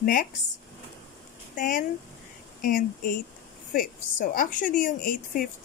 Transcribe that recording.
Next, 10 and 8 fifths. So, actually, yung 8 fifths